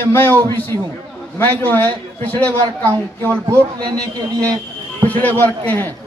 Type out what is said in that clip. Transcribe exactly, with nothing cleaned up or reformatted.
मैं O B C हूँ, मैं जो है पिछड़े वर्ग का हूँ, केवल वोट लेने के लिए पिछड़े वर्ग के हैं।